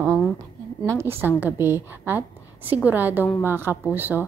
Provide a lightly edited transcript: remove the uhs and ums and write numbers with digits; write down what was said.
Ng isang gabi at siguradong, mga kapuso.